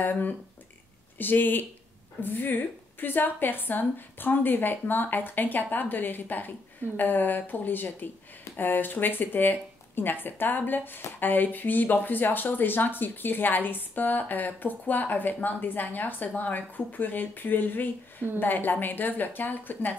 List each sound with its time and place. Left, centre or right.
0.0 s speech: left